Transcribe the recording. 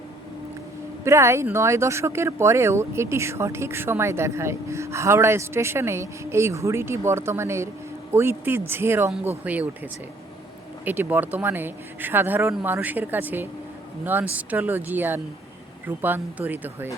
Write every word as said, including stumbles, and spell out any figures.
প্রায় নয় দশকের পরেও এটি সঠিক সময় দেখায়। হাওড়া স্টেশনে এই ঘড়িটি বর্তমানের ঐতিহ্যের অঙ্গ হয়ে উঠেছে। এটি বর্তমানে সাধারণ মানুষের কাছে নস্টালজিয়ান রূপান্তরিত হয়েছে।